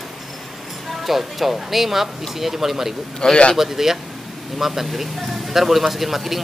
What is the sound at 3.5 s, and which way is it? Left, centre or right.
Speech, centre.